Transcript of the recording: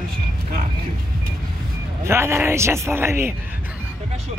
Федорович, останови!